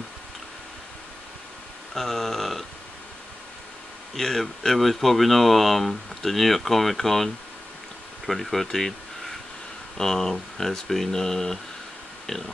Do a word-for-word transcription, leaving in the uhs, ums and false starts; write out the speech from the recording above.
Uh, yeah, everybody's probably know um, the New York Comic Con twenty thirteen um, has been, uh, you know,